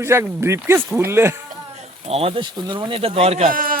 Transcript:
Briefcase খুললে আমাদের সুন্দরবনে এটা দরকার।